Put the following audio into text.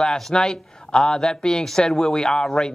Last night. That being said, where we are right